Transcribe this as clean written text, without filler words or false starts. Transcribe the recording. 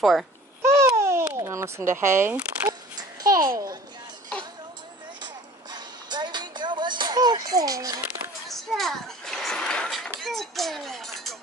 For? Hey. You want to listen to Hey? Hey.